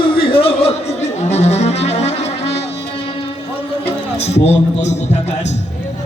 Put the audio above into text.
Phone করু কোথাকার।